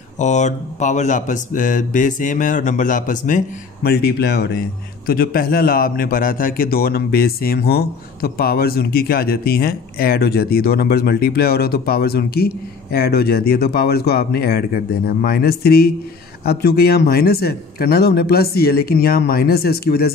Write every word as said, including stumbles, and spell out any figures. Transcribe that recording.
और पावर्स आपस base same है और नंबर्स आपस में मल्टीप्लाई हो रहे हैं। तो जो पहला लॉ आपने पढ़ा था कि दो number base same हो तो पावर्स उनकी क्या आ जाती हैं, ऐड हो जाती है। दो नंबर्स मल्टीप्लाई हो रहे हो तो पावर्स उनकी ऐड हो जाती है, तो पावर्स को आपने ऐड कर देना है। माइनस थ्री, अब चूंकि यहाँ माइनस है, करना तो हमने प्लस ही है, लेकिन यहाँ माइनस है उसकी वजह से।